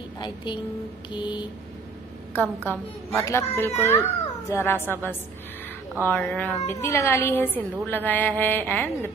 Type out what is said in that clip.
I think कि कम कम, मतलब बिल्कुल ज़रा सा बस। और बिंदी लगा ली है, सिंदूर लगाया है एंड।